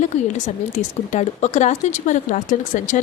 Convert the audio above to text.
ఏళ్ళు సమయం తీసుకుంటాడు. ఒక రాశి నుంచి మరొక రాశిలోనికి సంచారం.